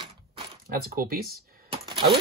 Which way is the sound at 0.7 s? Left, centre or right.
Right.